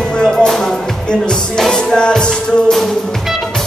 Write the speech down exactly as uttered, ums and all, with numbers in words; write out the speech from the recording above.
Where all my innocence got stole.